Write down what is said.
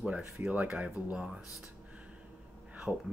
What I feel like I've lost. Help